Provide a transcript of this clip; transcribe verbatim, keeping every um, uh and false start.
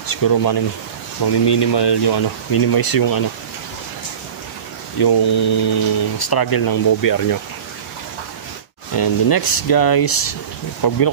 Siguro manim, minimal yung ano, minimize yung ano, yung struggle ng Mobi R nyo. And the next guys, pag binuksan